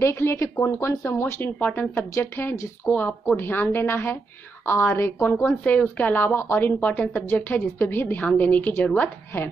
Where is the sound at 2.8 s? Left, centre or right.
Left.